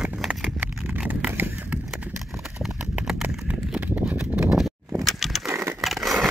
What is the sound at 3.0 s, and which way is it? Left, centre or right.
Clip-clop, centre.